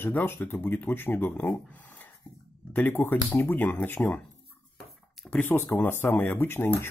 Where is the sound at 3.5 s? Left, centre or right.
Left.